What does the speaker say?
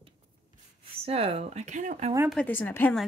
So I want to put this in a pen lens.